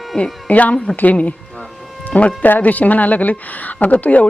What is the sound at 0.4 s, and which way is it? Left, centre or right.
Speech, left.